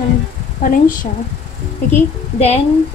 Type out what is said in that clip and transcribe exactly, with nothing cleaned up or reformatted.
Pa rin siya. Okay? Then,